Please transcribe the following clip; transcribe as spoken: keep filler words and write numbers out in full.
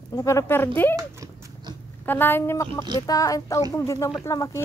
Pero perdi. Kanayon ni Makmak dita, ay taubong din na matla.